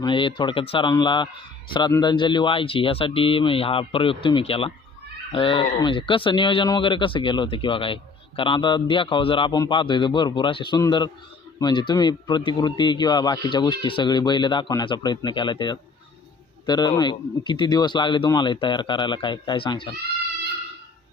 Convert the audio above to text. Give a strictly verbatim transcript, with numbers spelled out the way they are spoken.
म्हणजे थोडक्यात सरांना श्रद्धांजली व्हायची यासाठी म्हणजे हा प्रयोग तुम्ही केला. अ, म्हणजे कसं नियोजन वगैरे कसं केलं होतं किंवा काय? कारण आता देखाव जर आपण पाहतोय तर भरपूर असे सुंदर म्हणजे तुम्ही प्रतिकृती किंवा बाकीच्या गोष्टी सगळी बैल दाखवण्याचा प्रयत्न केला त्याच्यात. तर म्हणजे किती दिवस लागले तुम्हाला हे तयार करायला, काय काय सांगशाल?